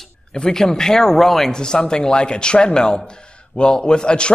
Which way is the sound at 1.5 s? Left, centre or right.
Centre.